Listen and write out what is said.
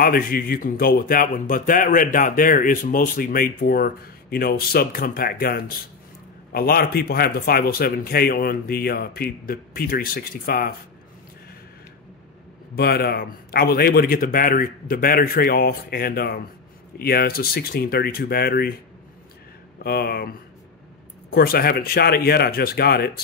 Bothers you, you can go with that one. But that red dot there is mostly made for, you know, subcompact guns. A lot of people have the 507K on the P365. But I was able to get the battery tray off, and yeah, it's a 1632 battery. Of course, I haven't shot it yet. I just got it.